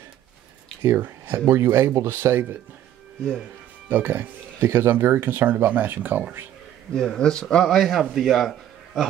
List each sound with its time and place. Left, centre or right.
1.0 s speech: right
2.0 s speech: right
3.9 s speech: right
6.9 s speech: centre